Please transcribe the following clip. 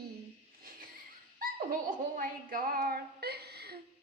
Oh my God.